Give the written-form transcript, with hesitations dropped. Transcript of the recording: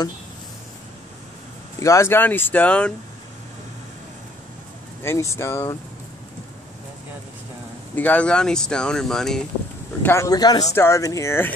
You guys got any stone? Any stone? You guys got any stone? You guys got any stone or money? We're kind of starving here.